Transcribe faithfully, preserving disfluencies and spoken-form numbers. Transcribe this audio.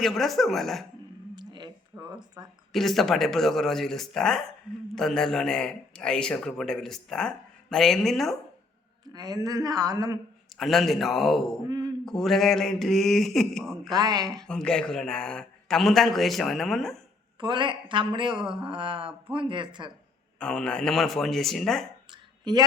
ఎప్పుడు వస్తావు మళ్ళా? ఎప్పుడు వస్తా. పిలుస్తా పాట, ఎప్పుడు ఒక రోజు పిలుస్తా, తొందరలోనే. ఆ ఈశ్వర కృప ఉంటే పిలుస్తా. మరి ఏం తిన్నావు? ఏంది అన్నం. అన్నం తిన్నావు. కూరగాయలు ఏంటివి? వంకాయ. వంకాయ కూరనా? తమ్ముని దానికి వేసావు అన్న మొన్న? పోలే, తమ్ముడే ఆ, ఫోన్ చేస్తాడు. అవునా? నిన్న మొన్న ఫోన్ చేసిండా? ఇయ్య.